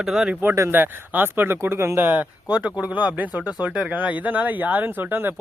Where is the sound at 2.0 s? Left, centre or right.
Right.